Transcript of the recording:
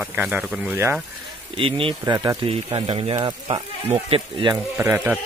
Kandang Rukun Mulya. Ini berada di kandangnya Pak Mukit yang berada